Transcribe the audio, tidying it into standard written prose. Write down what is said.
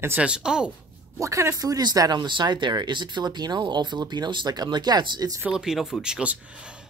And says, "Oh, what kind of food is that on the side there? Is it Filipino? All Filipinos?" Like, I'm like, "Yeah, it's Filipino food." She goes,